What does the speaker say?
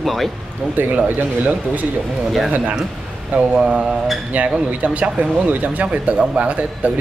Mỏi. Cũng tiện lợi cho người lớn tuổi sử dụng rồi. Hình ảnh rồi nhà có người chăm sóc hay không có người chăm sóc thì tự ông bà có thể tự.